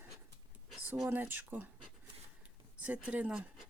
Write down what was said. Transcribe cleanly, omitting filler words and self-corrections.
Słoneczko, cytryna.